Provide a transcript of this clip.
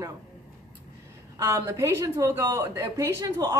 No. The patients will.